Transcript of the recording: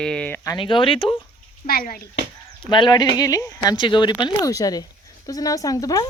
आणि गौरी, तू? बालवाडी. बालवाडीला गेली. आमची गौरी पण लय हुशार आहे. तुझं नाव सांगतो बाळा.